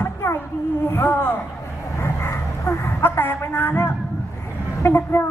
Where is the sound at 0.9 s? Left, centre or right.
Left.